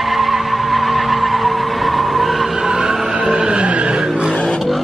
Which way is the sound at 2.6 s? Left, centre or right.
Centre.